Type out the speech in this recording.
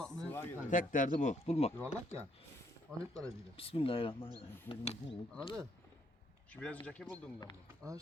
Tek derdim o. Bulmak. Yuvarlak ya. Onu iptal edeceğim. Bismillahirrahmanirrahim. Anladın? Şu biraz önceki bulduğumdan mı?